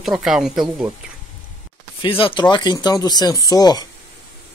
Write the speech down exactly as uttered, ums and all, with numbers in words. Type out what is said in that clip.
Trocar um pelo outro. Fiz a troca então do sensor.